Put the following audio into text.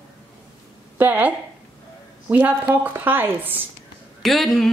There, we have pork pies. Good.